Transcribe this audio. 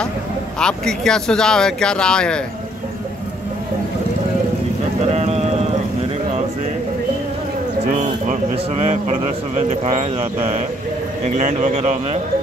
आपकी क्या सुझाव है, क्या राय है? टीकाकरण मेरे ख्याल से जो विश्व में प्रदर्शन में दिखाया जाता है, इंग्लैंड वगैरह में।